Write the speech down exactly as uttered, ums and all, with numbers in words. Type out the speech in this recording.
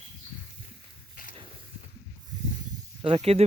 আচ্ছা, কি?